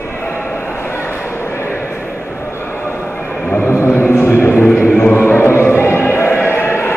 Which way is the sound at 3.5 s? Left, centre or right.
Left.